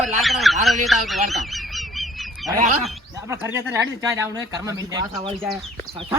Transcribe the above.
લાકડાનો ભારો લેતા આવતો વાળતા. હવે આપણે ઘરે જતા હેડી ચાલ આવનું ઘરમાં મિલ જાય. પાછા વળી જાય.